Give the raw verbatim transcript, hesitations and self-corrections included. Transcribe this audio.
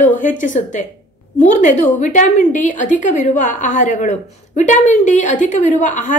ಹೆಚ್ಚಿಸುತ್ತೆ. ಮೂರನೇದು vitamin D ಅಧಿಕವಿರುವ ಆಹಾರಗಳು. ವಿಟಮಿನ್ ಡಿ ಅಧಿಕವಿರುವ ಆಹಾರ.